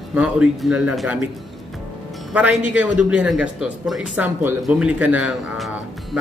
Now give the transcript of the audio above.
Mga original na gamit. Para hindi kayo madublihan ng gastos. For example, bumili ka ng